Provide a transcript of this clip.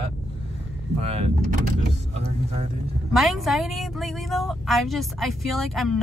But there's other anxieties. My anxiety lately though, I feel like I'm